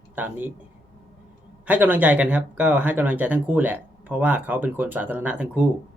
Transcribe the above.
ตามนี้ ให้กำลังใจกันครับ ก็ให้กำลังใจทั้งคู่แหละ เพราะว่าเขาเป็นคนสาธารณะทั้งคู่